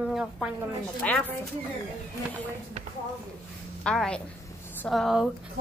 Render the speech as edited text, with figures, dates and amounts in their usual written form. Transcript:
I'm gonna find them in the bathroom. Alright, so.